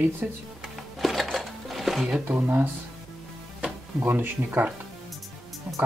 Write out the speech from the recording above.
30. И это у нас гоночный карт.